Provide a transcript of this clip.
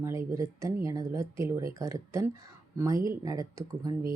மலை விருத்தன் எனதுளத்தில் உறை கருத்தன் மயில் நடத்து குகன்.